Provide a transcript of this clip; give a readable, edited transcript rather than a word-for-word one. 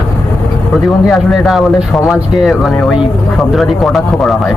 প্রতিবন্ধী আসলে এটা আমাদের সমাজকে মানে ওই শব্দটা দিয়ে কটাক্ষ করা হয়।